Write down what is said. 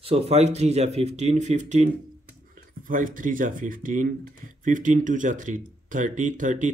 So 5 3 ja 15, 15 5 3 ja 15, 15 2 ja 3 30, 30.